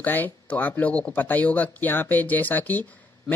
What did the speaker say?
है, तो आप लोगों को पता ही होगा कि यहाँ पे जैसा कि।